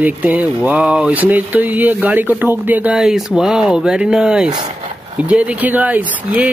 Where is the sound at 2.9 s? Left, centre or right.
Centre.